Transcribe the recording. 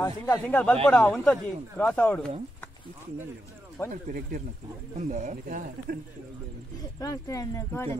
Single single ಬಲ್ಪಡ ಉಂತಜಿ cross out.